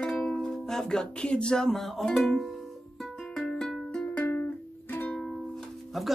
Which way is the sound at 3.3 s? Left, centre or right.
Centre.